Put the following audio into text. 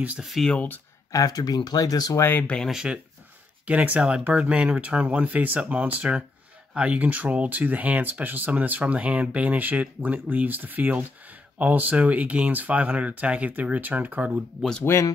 Leaves the field after being played this way, banish it. Genex Ally Birdman, return one face-up monster you control to the hand. Special summon this from the hand, banish it when it leaves the field. Also, it gains 500 attack if the returned card was win.